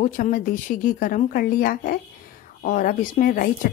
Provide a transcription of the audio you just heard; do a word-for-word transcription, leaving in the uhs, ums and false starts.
दो चम्मच देसी घी गरम कर लिया है और अब इसमें राई।